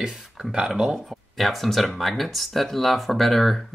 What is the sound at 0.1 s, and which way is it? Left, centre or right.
Speech, centre.